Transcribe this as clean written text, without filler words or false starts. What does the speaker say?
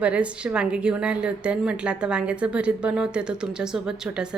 बरेचसे वांगे घेऊन आले होते आणि म्हटलं आता वांग्याचं भरीत बनवते, तर तुमच्यासोबत छोटासा.